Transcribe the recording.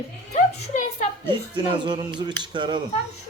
Tam şuraya sapla. İlk dinozorumuzu bir çıkaralım. Tam.